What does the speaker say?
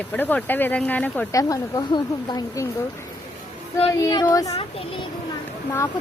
ఎప్పుడు కొట్టే విధంగానే కొట్టామనుకో బంకింగ్. సో ఈరోజు నాకు.